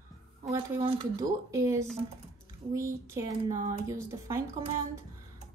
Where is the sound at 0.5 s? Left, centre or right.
Centre.